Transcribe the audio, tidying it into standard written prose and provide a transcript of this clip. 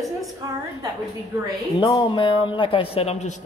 Business card, that would be great. No, ma'am. Like I said, I'm just